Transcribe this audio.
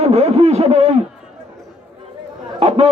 Referee হিসেবে আপনার।